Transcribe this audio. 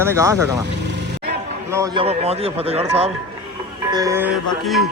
کہندے گانہہ چھکنا۔ لو جی، آپاں پہنچ گئے فتح گڑھ صاحب تے باقی۔